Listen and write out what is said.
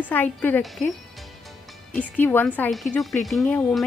side पे रख के इसकी वन साइड की जो प्लीटिंग है वो मैं